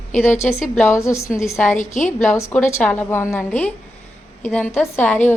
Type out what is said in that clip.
ఇది వచ్చేసి బ్లౌజ్ వస్తుంది శారీకి. బ్లౌజ్ కూడా చాలా బాగుందండి. ఇదంతా శారీ.